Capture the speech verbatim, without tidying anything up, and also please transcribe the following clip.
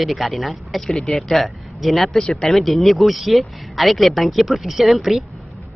De gardiennage, est-ce que le directeur général peut se permettre de négocier avec les banquiers pour fixer un prix?